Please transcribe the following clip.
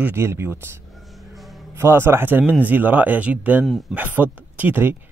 جوج ديال البيوت. فصراحة منزل رائع جدا، محفظ titré.